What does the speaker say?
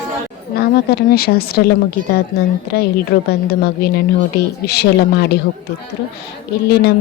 ನಾಮಕರಣ ಶಾಸ್ತ್ರ ಎಲ್ಲ ಮುಗಿದಾದ ನಂತರ ಎಲ್ಲರೂ ಬಂದು ಮಗುವಿನ ನೋಡಿ ವಿಶ್ ಎಲ್ಲ ಮಾಡಿ ಹೋಗ್ತಿದ್ರು. ಇಲ್ಲಿ.